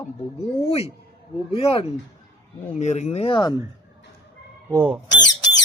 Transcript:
Buboy. Bubo yan. Oh, miring na yan. Oh.